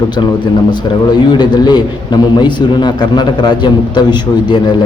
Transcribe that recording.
Channel ವತಿಯಿಂದ ನಮಸ್ಕಾರಗಳು. ಈ ವಿಡಿಯೋದಲ್ಲಿ ನಮ್ಮ ಮೈಸೂರಿನ ಕರ್ನಾಟಕ ರಾಜ್ಯ ಮುಕ್ತ ವಿಶ್ವವಿದ್ಯಾನಿಲಯ.